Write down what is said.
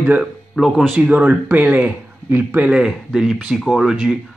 Lo considero il Pelé degli psicologi.